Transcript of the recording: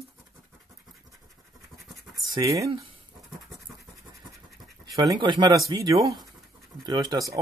10. Ich verlinke euch mal das Video, damit ihr euch das auch